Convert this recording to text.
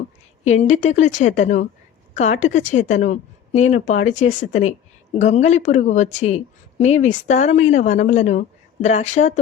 ఎండి తెగులు చేతను కాటుక చేతను నేను పాడు చేసితిని. గొంగళి పురుగు వచ్చి మీ విస్తారమైన వనములను, ద్రాక్ష.